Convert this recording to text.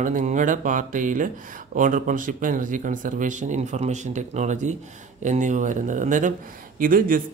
നിങ്ങളുടെ പാർട്ടിയിൽ entrepreneurship, energy conservation, information technology എന്നിവ വരുന്നത്. അന്നേരം ഇത് ജസ്റ്റ്.